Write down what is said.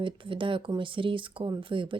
Відповідаю комусь різко, вибач.